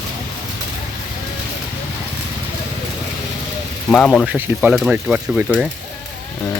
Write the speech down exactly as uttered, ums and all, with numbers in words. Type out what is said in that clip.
মা মনসা শিল্পালয় তোমরা দেখতে পাচ্ছ ভেতরে। আহ,